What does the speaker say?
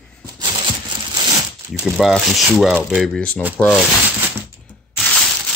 You can buy from Shootout, baby. It's no problem.